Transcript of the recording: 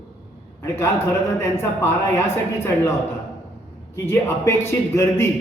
आणि काल खरं तर त्यांचा पारा यासाठी चढला होता की जी अपेक्षित गर्दी.